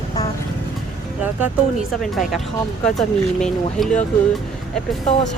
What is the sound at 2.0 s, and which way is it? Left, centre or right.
Speech, centre.